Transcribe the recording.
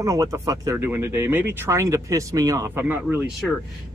Know what the fuck they're doing today. Maybe trying to piss me off. I'm not really sure.